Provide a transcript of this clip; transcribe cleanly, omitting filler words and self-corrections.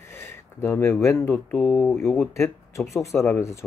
그 다음에 when도 또 요거 that 접속사라면서.